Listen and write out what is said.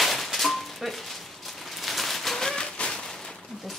Uy.